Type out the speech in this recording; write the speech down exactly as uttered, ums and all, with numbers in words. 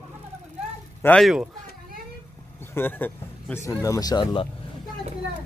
أيوه. بسم الله ما شاء الله.